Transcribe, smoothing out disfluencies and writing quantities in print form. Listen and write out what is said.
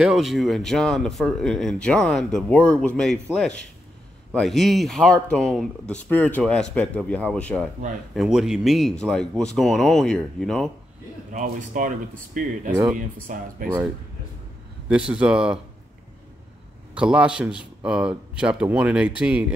Tells you in John, the Word was made flesh. Like, he harped on the spiritual aspect of Yahawashi, right, and what he means, like what's going on here, you know? Yeah, it always started with the spirit. That's what he emphasized, basically. Right. This is Colossians chapter 1 and 18.